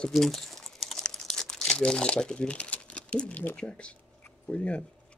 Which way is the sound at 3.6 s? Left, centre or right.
Left.